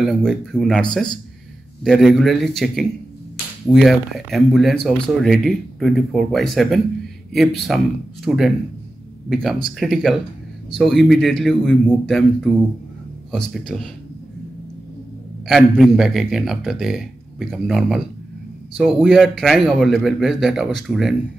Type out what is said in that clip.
Along with few nurses. They are regularly checking. We have ambulance also ready 24/7. If some student becomes critical, so immediately we move them to hospital and bring back again after they become normal. So we are trying our level best that our student